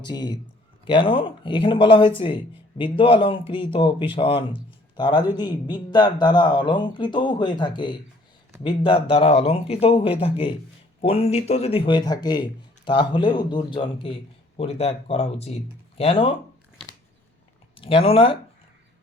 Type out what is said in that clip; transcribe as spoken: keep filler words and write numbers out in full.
উচিত। কেন? এখানে বলা হয়েছে বিদ্যা অলঙ্কৃত পিসন, তারা যদি বিদ্যার দ্বারা অলঙ্কৃতও হয়ে থাকে, বিদ্যার দ্বারা অলঙ্কৃতও হয়ে থাকে, পণ্ডিতও যদি হয়ে থাকে, তাহলেও দুর্জনকে পরিত্যাগ করা উচিত। কেন? কেননা।